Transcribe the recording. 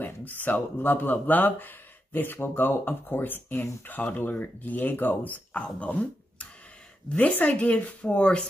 So love, love, love. This will go, of course, in Toddler Diego's album. This I did for